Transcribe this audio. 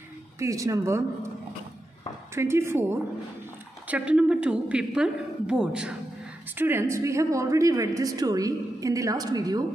Page number 24, chapter number 2, Paper Boats. Students, we have already read this story in the last video.